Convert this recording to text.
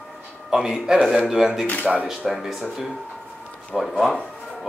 Ami eredendően digitális természetű, vagy van,